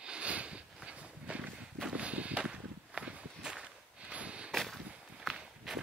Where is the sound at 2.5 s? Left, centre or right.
Centre.